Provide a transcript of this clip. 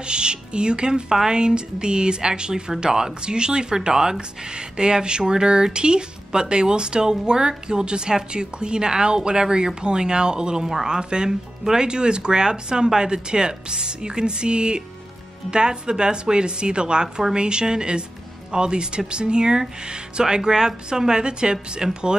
You can find these actually for dogs. Usually for dogs, they have shorter teeth, but they will still work. You'll just have to clean out whatever you're pulling out a little more often. What I do is grab some by the tips. You can see that's the best way to see the lock formation is all these tips in here. So I grab some by the tips and pull it.